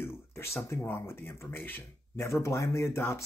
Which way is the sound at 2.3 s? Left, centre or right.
Left.